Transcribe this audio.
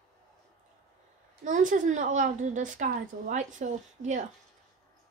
No one says I'm not allowed to disguise, alright? So, yeah.